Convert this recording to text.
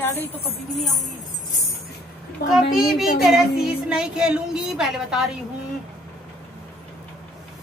आ गई तो कभी भी नहीं आऊंगी, कभी भी तेरे शीश नहीं खेलूंगी, पहले बता रही हूँ।